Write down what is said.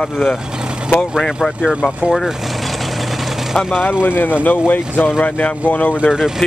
Out of the boat ramp right there in my Porter. I'm idling in a no wake zone right now. I'm going over there to pick